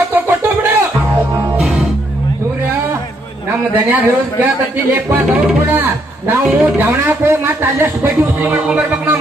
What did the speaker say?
ಕೊಟ್ಟು ಬಿಡ. ಸೂರ್ಯ, ನಮ್ಮ ದನ್ಯಾರ ಹೇಳೋದ್ ಕೇಳ್ತತಿ ಲೇಪ. ದೌಡ್ ಕೂಡ ನಾವು ಜವಣಾಕ್ ಹೋಗಿ ಮತ್ತೆ ಅಲ್ಲೆಷ್ಟು ಬಡ್ಡಿ ಉಸೂಲಿ ಮಾಡ್ಕೊಂಡ್ ಬರ್ಬೇಕು ನಾವು.